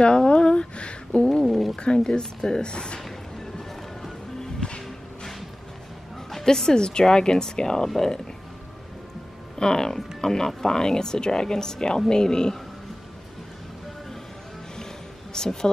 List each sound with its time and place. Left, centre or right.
0.0 s a sound: left
1.4 s a sound: centre
2.0 s speech: centre
4.6 s music: centre
6.3 s speech: centre
9.6 s speech: centre
15.3 s a woman's voice: centre